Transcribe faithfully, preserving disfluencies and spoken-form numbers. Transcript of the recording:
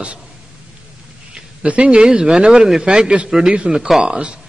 The thing is, whenever an effect is produced from the cause,